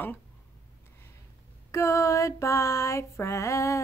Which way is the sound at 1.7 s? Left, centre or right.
Left.